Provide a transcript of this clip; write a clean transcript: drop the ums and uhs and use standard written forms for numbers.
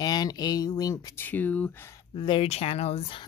and a link to their channels.